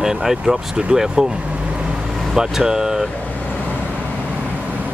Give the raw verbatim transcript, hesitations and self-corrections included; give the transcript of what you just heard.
And eye drops to do at home. But uh,